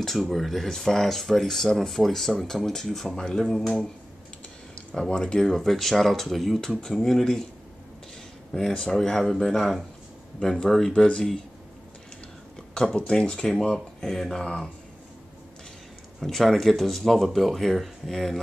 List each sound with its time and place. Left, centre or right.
0.0 s speech: centre
5.1 s speech: centre
5.5 s speech: centre
8.5 s speech: centre
10.9 s speech: left
12.7 s speech: centre
16.2 s speech: centre